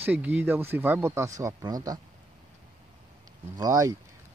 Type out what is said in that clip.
Em seguida você vai botar a sua planta, vai.